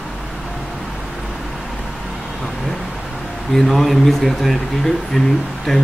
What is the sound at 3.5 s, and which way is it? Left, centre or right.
Speech, centre.